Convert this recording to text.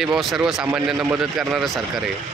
बुवा सर्वसामान्यांना मदत करणारं सरकार आहे.